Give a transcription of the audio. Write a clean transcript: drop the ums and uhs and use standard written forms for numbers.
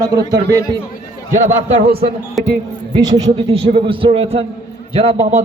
উত্তর বিএনপি জনাব আক্তার হোসেন। এটি বিশেষ অতিথি হিসেবে উপস্থিত রয়েছেন জনাব মোহাম্মদ।